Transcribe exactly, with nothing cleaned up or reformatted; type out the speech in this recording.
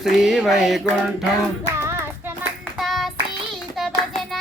శ్రీ వైకుంఠం. రాష్ట్రమంతా సీత భజన.